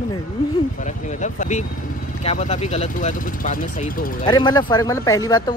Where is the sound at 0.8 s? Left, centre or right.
Left.